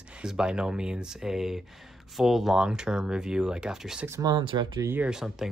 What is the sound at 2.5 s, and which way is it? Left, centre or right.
Speech, right.